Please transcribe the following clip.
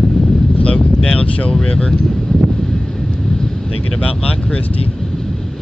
Floating down Shoal River, thinking about my Christie.